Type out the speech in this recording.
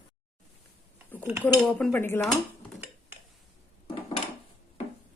குக்கரை ஓப்பன் பண்ணிக்கலாம்.